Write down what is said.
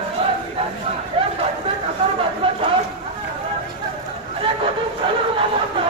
বাজবে কাতার বাজবে। আরে।